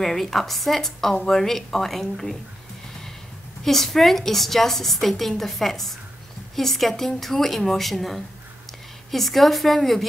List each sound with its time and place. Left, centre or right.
0.0 s a woman's voice: centre
3.6 s a woman's voice: centre